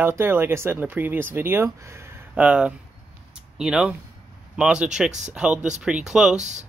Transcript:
Out there, like I said in the previous video, you know, Mazdatrix held this pretty close.